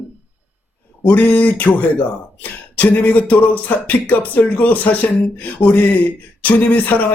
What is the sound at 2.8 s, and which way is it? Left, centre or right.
Speech, left.